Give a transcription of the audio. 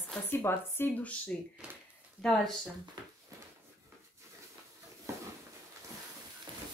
Спасибо от всей души. Дальше.